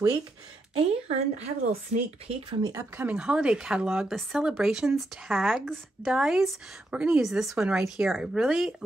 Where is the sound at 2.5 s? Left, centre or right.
Centre.